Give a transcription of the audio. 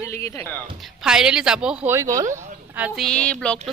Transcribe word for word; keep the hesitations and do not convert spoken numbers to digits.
Finally যাব হৈ গ'ল। আজি ব্লগটো।